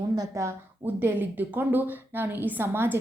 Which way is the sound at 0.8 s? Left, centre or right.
Right.